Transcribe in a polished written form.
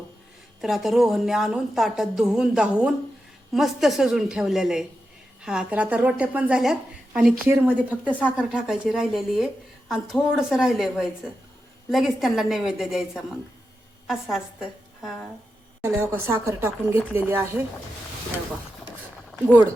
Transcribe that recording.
तर आता रोहनने आणून ताटात धुवून धावून मस्त सजून ठेवलेलं आहे. हा, तर आता रोट्या पण झाल्यात आणि खीरमध्ये फक्त साखर टाकायची राहिलेली आहे आणि थोडंसं राहिलंय व्हायचं. लगेच त्यांना नैवेद्य द्यायचा मग, असं असतं. हा, त्याला हो का साखर टाकून घेतलेली आहे. हो का, गोड.